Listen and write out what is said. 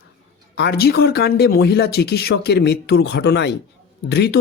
আরজিকর কাণ্ডে মহিলা চিকিৎসকের মৃত্যুর ঘটনায় ধৃত।